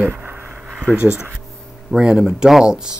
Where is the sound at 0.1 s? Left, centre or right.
Right.